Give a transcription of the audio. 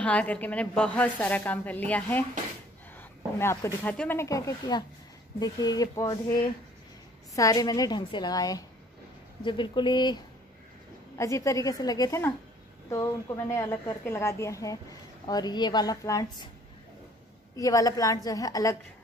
हाँ करके मैंने बहुत सारा काम कर लिया है। मैं आपको दिखाती हूँ मैंने क्या क्या किया। देखिए ये पौधे सारे मैंने ढंग से लगाए, जो बिल्कुल ही अजीब तरीके से लगे थे ना, तो उनको मैंने अलग करके लगा दिया है। और ये वाला प्लांट जो है अलग।